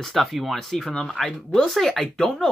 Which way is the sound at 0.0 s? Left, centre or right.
Centre.